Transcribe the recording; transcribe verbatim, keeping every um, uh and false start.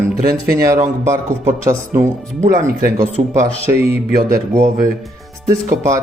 Drętwienia rąk, barków podczas snu, z bólami kręgosłupa, szyi, bioder, głowy, z dyskopatią.